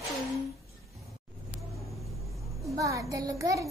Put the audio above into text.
बादल.